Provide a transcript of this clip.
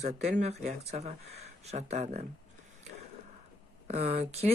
Экзотермиялық реакцияға жатады.